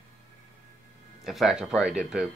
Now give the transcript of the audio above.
In fact, I probably did poop.